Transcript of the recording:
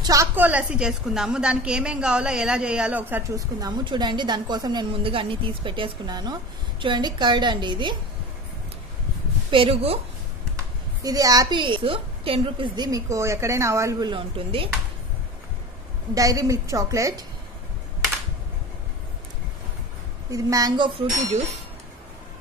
Choco lassi చేసుకుందాము. దానికి ఏమేం కావాలో ఎలా చేయాలో ఒకసారి చూసుకుందాము. చూడండి, దానికోసం నేను ముందుగా అన్ని తీసి పెట్టేసుకున్నాను. చూడండి, కర్డ్ అండి, ఇది పెరుగు, ఇది యాపీ 10 రూపీస్ది, మీకు ఎక్కడైనా అవైలబుల్లో ఉంటుంది. Dairy milk chocolate, ఇది mango frutti juice.